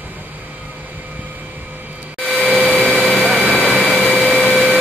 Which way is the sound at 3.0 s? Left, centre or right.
Centre.